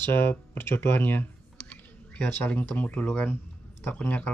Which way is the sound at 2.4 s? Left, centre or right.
Left.